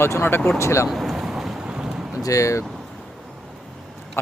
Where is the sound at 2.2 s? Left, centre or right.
Left.